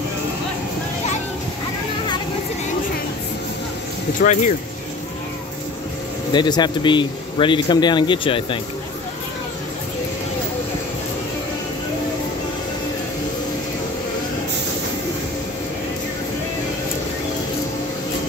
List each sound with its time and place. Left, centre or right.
4.2 s speech: left
6.3 s speech: centre